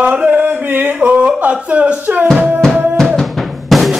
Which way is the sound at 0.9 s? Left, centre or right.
Right.